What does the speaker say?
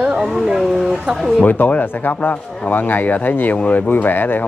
Ông này khóc. Buổi tối là sẽ khóc đó, mà ban ngày là thấy nhiều người vui vẻ thì không.